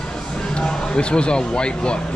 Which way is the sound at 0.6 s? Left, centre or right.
Left.